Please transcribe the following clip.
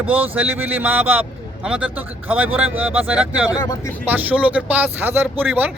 বউ, ছেলেপিলি, মা বাপ, আমাদের তো খাওয়াই পরে বাঁচায় রাখতে হবে। 500 লোকের 5000 পরিবার।